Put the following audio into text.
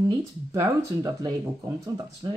Niet buiten dat label komt, want dat is de